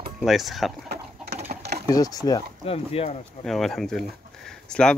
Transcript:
الله يسخر. كي جاتك السلعة؟ لا مزيانه. ايوا الحمد لله. سلعه.